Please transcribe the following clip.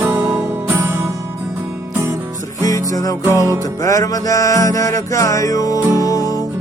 Страхіття навколо тепер мене не лякають.